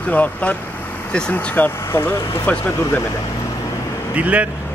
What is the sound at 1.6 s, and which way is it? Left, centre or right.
Speech, left.